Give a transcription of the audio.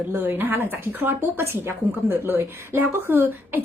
เลยนะคะ หลังจากที่คลอดปุ๊บก็ฉีดยาคุมกำเนิดเลย แล้วก็คือไอ้